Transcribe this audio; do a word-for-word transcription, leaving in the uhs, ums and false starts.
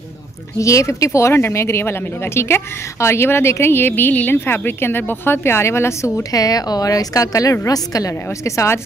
ये fifty four hundred में grey वाला मिलेगा, ठीक है। और ये वाला देख रहे हैं, ये भी लीलन फैब्रिक के अंदर बहुत प्यारे वाला सूट है और इसका कलर रस कलर है और इसके साथ।